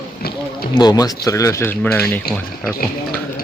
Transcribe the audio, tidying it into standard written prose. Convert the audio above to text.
બહુ મસ્ત railway station બનાવી નાખ્યું આખું.